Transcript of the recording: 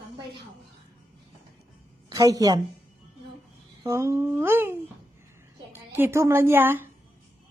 ใบเถา ใครเขียน โอ้ย เขียนอะไร กี่ทุ่มแล้วยะ?